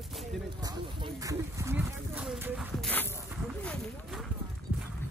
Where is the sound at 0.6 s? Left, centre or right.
Centre.